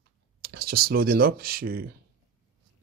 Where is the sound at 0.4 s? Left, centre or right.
Right.